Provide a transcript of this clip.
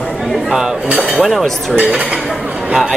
When I was 3, I